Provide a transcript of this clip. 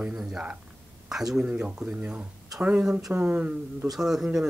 저희는 이제 가지고 있는 게 없거든요. 철인 삼촌도 살아생전에.